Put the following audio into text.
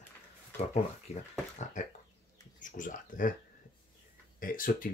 Corpo macchina. Ah, ecco, scusate, è sottilissimo.